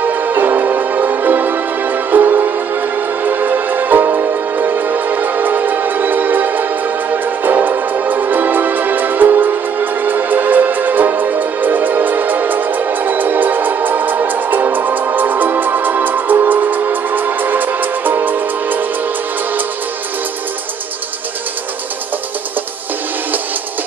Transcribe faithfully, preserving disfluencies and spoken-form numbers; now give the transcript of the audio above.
(no speech)